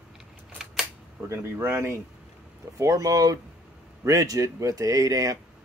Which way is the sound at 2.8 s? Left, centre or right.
Right.